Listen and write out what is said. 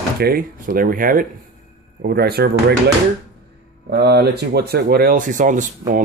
Okay, so there we have it. Overdrive servo regulator. Let's see what else is on this.